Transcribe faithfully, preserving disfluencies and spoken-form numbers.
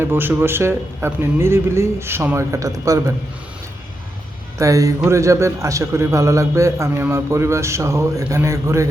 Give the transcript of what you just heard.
বসে বসে আপনি নিরিবিলি সময় কাটাতে পারবেন। তাই ঘুরে যাবেন, আশা করি ভালো লাগবে। আমি আমার পরিবার সহ এখানে ঘুরে।